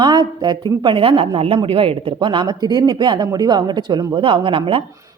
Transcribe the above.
Think பண்ணி தான் நல்ல முடிவாக எடுத்திருப்போம். நாம் திடீர்னு போய் அந்த முடிவை அவங்ககிட்ட சொல்லும்போது அவங்க நம்மளை